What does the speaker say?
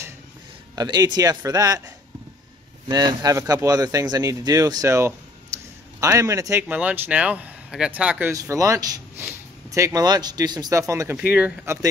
of ATF for that. And then I have a couple other things I need to do, so I am going to take my lunch now. I got tacos for lunch. Take my lunch, do some stuff on the computer, update.